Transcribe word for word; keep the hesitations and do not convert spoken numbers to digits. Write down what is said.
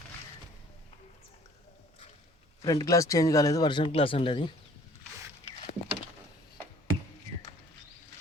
Front glass change కాలేదు, original glass అండి అది.